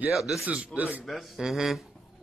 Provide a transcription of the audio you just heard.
Yeah, this is this. Look, that's. Mm-hmm.